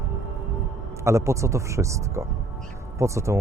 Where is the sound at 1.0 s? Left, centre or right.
Right.